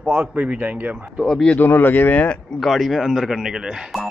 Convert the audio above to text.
Park पे भी जाएंगे हम। तो अभी ये दोनों लगे हुए हैं गाड़ी में अंदर करने के लिए।